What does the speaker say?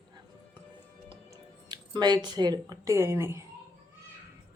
బయట సైడ్ ఒట్టిగా అయినాయి.